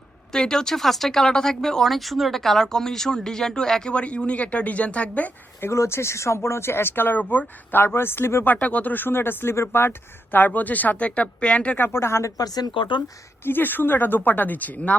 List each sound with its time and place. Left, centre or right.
0.3 s speech: centre
5.5 s a woman's voice: left
8.6 s a woman's voice: left
10.3 s speech: left
11.8 s speech: left
12.4 s speech: left
13.4 s a woman's voice: left